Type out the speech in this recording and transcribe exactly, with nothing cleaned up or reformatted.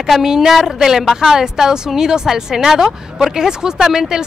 Caminar de la Embajada de Estados Unidos al Senado, porque es justamente el